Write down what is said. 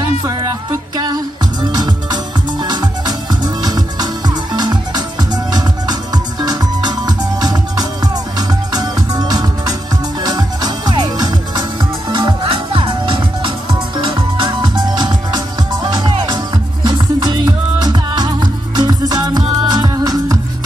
For Africa. Listen to your God, this is our motto.